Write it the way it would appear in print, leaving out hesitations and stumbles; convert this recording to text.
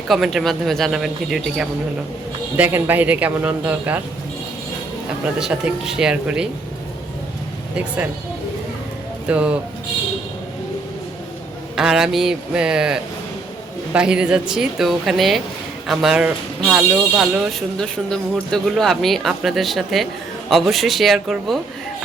কমেন্টের মাধ্যমে জানাবেন ভিডিওটি কেমন হলো। দেখেন বাইরে কেমন অন্ধকার, আপনাদের সাথে একটু শেয়ার করি। দেখছেন তো? আর আমি বাহিরে যাচ্ছি, তো ওখানে আমার ভালো ভালো সুন্দর সুন্দর মুহূর্তগুলো আমি আপনাদের সাথে অবশ্যই শেয়ার করব।